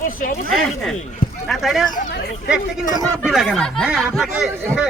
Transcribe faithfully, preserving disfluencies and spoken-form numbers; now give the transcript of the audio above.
হ্যাঁ, হ্যাঁ। না, তাই না? দেখতে কিন্তু মুরব্বী লাগে না। হ্যাঁ, আপনাকে।